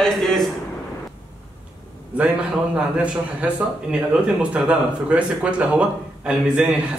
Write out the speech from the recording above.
عايز تقيسها. زي ما إحنا قلنا عندنا في شرح الحصة ان الأدوات المستخدمة في قياس الكتلة هو الميزان الحساس.